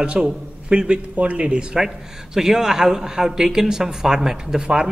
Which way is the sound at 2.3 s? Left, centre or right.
Centre.